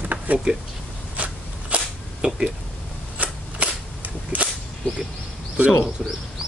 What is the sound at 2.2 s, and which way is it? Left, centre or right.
Speech, right.